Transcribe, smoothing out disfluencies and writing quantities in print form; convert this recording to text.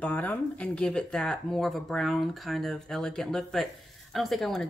Bottom and give it that more of a brown kind of elegant look, but I don't think I want to